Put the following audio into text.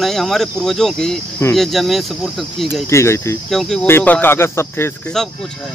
नहीं, हमारे पूर्वजों की ये जमीन सुपुर्द की गई थी, क्योंकि वो पेपर कागज सब थे इसके, सब कुछ है।